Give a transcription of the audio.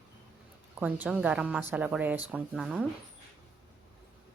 కొంచెం గరం మసాలా కూడా వేసుకుంటున్నాను.